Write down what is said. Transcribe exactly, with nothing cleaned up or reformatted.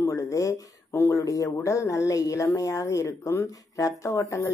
பொழுது உங்களுடைய உடல் நல்ல இளமையாக இருக்கும். இரத்த ஓட்டங்கள்.